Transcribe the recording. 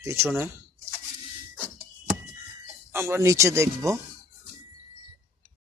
পিছনে আমরা নিচে দেখব।